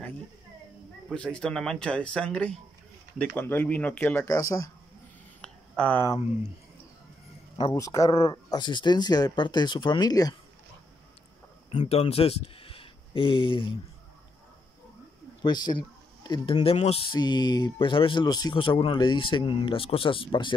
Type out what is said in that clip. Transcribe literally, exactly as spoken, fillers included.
Ahí, pues ahí está una mancha de sangre de cuando él vino aquí a la casa a, a buscar asistencia de parte de su familia. Entonces, eh, pues en, entendemos y pues a veces los hijos a uno le dicen las cosas parcialmente.